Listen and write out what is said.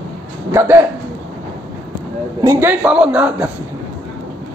Cadê? Ninguém falou nada, filho.